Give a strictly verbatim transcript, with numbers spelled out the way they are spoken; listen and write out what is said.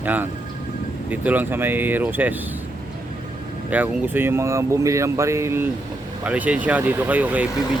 Yan. Dito lang sa may Roses. Kaya kung gusto niyo mga bumili ng baril, palisensya, dito kayo kay B B.